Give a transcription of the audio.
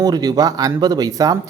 100 രൂപ 50 പൈസ.